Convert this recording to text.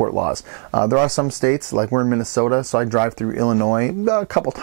Laws. There are some states, like we're in Minnesota, so I drive through Illinois a couple